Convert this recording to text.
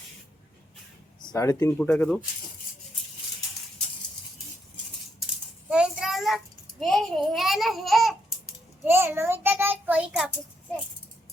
3.5 फूट आहे का तो? तर मित्रांनो, जे हे आहे ना, हे नमिता काय कोई कापूस.